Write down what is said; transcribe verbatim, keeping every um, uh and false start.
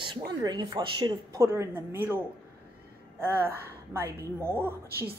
Just wondering if I should have put her in the middle, uh, maybe more. She's